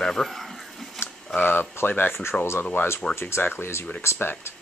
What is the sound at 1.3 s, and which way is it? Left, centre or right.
Speech, left.